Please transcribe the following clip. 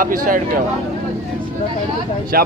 आप इस साइड पे आओ।